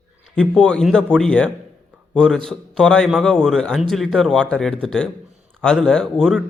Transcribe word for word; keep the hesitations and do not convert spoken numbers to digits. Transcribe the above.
இப்போது இந்த பொடியை ஒரு தோராயமாக ஒரு அஞ்சு லிட்டர் வாட்டர் எடுத்துகிட்டு அதில் ஒரு.